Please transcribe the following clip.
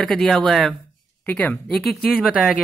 करके दिया हुआ है, ठीक है, एक एक चीज बताया गया।